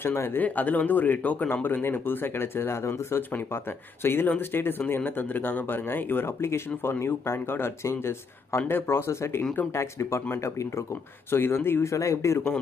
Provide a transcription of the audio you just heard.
தான் இது. அதில் வந்து ஒரு டோக்கன் நம்பர் வந்து எனக்கு புதுசாக கிடைச்சதுல அதை வந்து சர்ச் பண்ணி பார்த்தேன். ஸோ இதில் வந்து ஸ்டேட்டஸ் வந்து என்ன தந்திருக்காங்க பாருங்க. Your application for new PAN card or changes under process at income tax department அப்படின்னு இருக்கும். ஸோ இது வந்து யூஸ்வலாக எப்படி இருக்கும்?